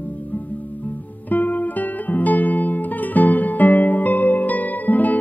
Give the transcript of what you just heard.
(no speech)